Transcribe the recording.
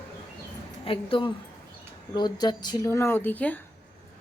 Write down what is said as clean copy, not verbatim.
একদম রোদ যাচ্ছিল না ওদিকে।